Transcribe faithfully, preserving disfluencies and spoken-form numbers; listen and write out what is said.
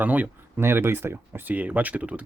Не ребристою. Ось цією. Бачите, тут от.